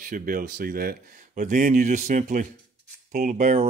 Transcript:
Should be able to see that. But then you just simply pull the barrel.